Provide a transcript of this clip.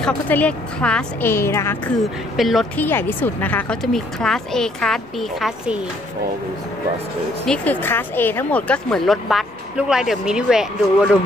เขาก็จะเรียก Class A นะคะ คือเป็นรถที่ใหญ่ที่สุดนะคะ เขาจะมี Class A Class B Class C All these Class A's. นี่คือ Class A ทั้งหมดก็เหมือนรถบัส Look like the minivan, the